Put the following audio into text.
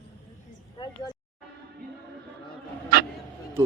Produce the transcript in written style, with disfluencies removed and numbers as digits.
তো।